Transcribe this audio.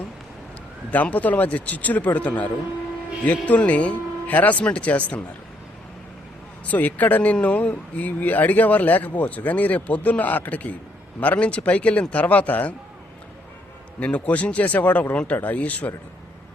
దంపతుల మధ్య చిచ్చులు పెడుతున్నారు, వ్యక్తుల్ని హెరాస్మెంట్ చేస్తున్నారు. సో ఇక్కడ నిన్ను ఇవి అడిగేవారు లేకపోవచ్చు, కానీ రేపు పొద్దున్న అక్కడికి మరణించి పైకి వెళ్ళిన తర్వాత నిన్ను క్వశ్చన్ చేసేవాడు ఒకడు ఉంటాడు, ఆ ఈశ్వరుడు.